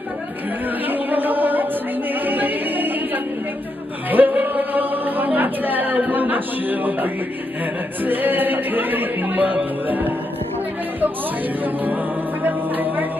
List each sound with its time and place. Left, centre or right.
0.8 s music: right
2.2 s a capella: right
4.1 s music: right
11.6 s music: right